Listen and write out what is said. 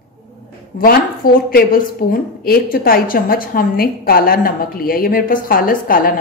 1/4 table spoon, 1/4 चम्मच हमने काला नमक लिया। ये मेरे पास खालस काला।